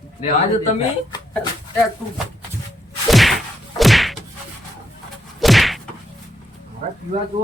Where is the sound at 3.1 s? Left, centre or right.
Centre.